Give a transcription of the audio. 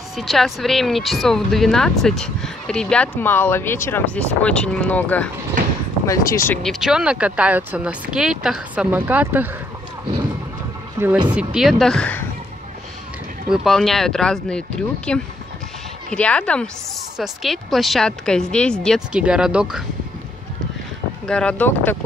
Сейчас времени часов 12, ребят мало, вечером здесь очень много мальчишек, девчонок катаются на скейтах, самокатах, велосипедах, выполняют разные трюки. Рядом со скейт-площадкой здесь детский городок. Городок такой.